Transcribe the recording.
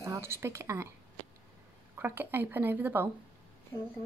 I'll just pick it out. Crack it open over the bowl.